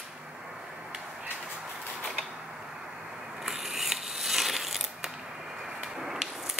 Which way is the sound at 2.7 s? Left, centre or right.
Centre.